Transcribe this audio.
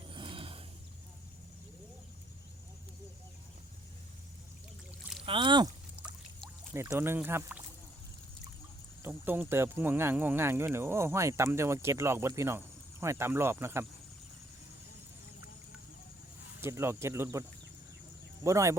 อ้าว นี่ตัวหนึ่งครับ ตรงๆเติบง่วงง่างง่วงง่างอยู่เนี่ยโอ้ห้อยตำแต่ว่าเก็ดหลอกเบิดพี่น้องห้อยตำรอบนะครับ เก็ดหลอกเก็ดหลุดเบิด บ่น้อย